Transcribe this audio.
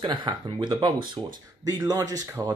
Going to happen with the bubble sort? The largest card.